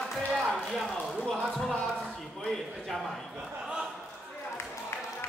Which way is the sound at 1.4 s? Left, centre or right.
Centre.